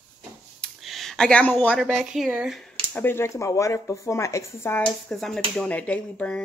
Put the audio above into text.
I got my water back here. I've been drinking my water before my exercise because I'm going to be doing that daily burn.